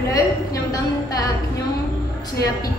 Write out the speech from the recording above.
ឡូវខ្ញុំដឹងថាខ្ញុំឈ្នះពី